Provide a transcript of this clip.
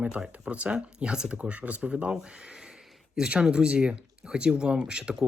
Пам'ятайте про це, я це також розповідав. І, звичайно, друзі, хотів вам ще таку.